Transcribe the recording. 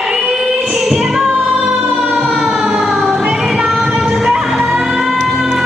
一起节目，美女们准备好了。